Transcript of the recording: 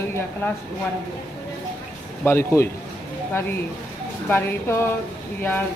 Class 1। বাড়ি কই? বাড়ি তো ইয়া।